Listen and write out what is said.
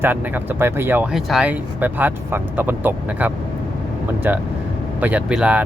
จันทร์นะครับ จะไปพะเยาให้ใช้บายพาสฝั่งตะวันตกนะครับ มันจะ ประหยัดเวลา